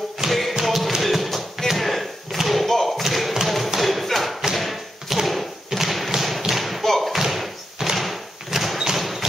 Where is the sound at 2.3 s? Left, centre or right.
Centre.